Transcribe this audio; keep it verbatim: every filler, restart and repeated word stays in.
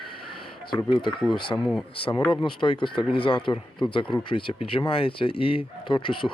Зробив таку саму саморобну стойку стабілізатор. Тут закручується, піджимається і точу.